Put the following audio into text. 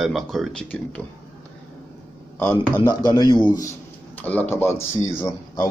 My curry chicken too. And I'm not gonna use a lot of bag season. I